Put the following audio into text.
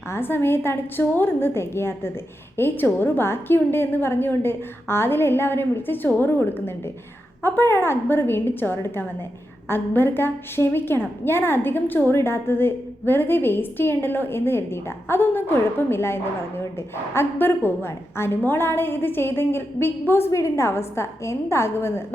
ആ സമയത്താണ് ചോറിന്ന് തികയാത്തത്. ഈ ചോറ് ബാക്കിയുണ്ട് എന്ന് പറഞ്ഞുകൊണ്ട് ആദിൽ എല്ലാവരെയും വിളിച്ച് ചോറ് കൊടുക്കുന്നുണ്ട്. അപ്പോഴാണ് അക്ബർ വീണ്ടും ചോറെടുക്കാൻ വന്നത്. അക്ബർക്ക ക്ഷമിക്കണം, ഞാൻ അധികം ചോറിടാത്തത് വെറുതെ വേസ്റ്റ് ചെയ്യണ്ടല്ലോ എന്ന് കരുതിയിട്ടാ, അതൊന്നും കുഴപ്പമില്ല എന്ന് പറഞ്ഞുകൊണ്ട് അക്ബർ പോവുകയാണ്. അനുമോളാണ് ഇത് ചെയ്തെങ്കിൽ ബിഗ് ബോസ് വീടിന്റെ അവസ്ഥ എന്താകുമെന്ന്.